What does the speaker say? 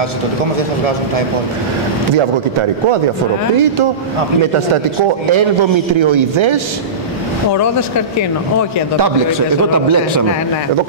Το δικό μας δεν θα βγάζουν τα υπόλοιπα. Διαυγοκυτταρικό, αδιαφοροποίητο, μεταστατικό ενδομητριοειδές. Ορώδες καρκίνο. Όχι ενδομητριοειδές. Εδώ τα μπλέξαμε. Ναι. Εδώ.